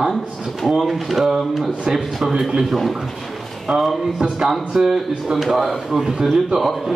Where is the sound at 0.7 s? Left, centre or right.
Centre.